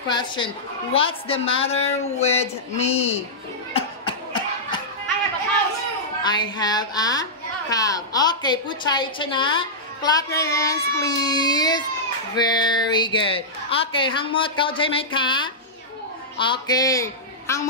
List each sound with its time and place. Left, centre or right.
0.1 s a woman's voice: centre
3.7 s a sound: centre
6.2 s a woman's voice: centre